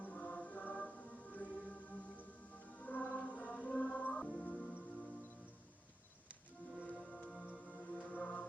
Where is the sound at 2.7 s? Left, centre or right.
Left.